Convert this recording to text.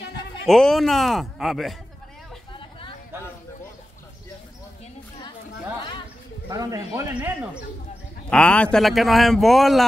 Una. A ver. Para donde se embole menos. Ah, esta es la que nos embola.